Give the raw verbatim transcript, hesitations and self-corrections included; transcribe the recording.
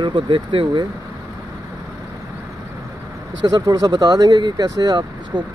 को देखते हुए इसका सर थोड़ा सा बता देंगे कि कैसे आप इसको।